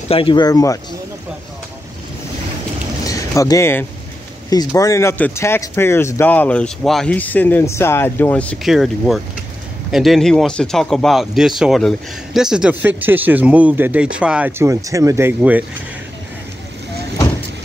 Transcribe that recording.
Thank you very much. Yeah, no problem. Again, he's burning up the taxpayers' dollars while he's sitting inside doing security work. And then he wants to talk about disorderly. This is the fictitious move that they try to intimidate with.